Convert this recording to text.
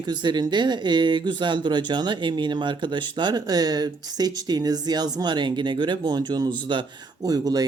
Üzerinde güzel duracağına eminim arkadaşlar. Seçtiğiniz yazma rengine göre boncuğunuzu da uygulayın.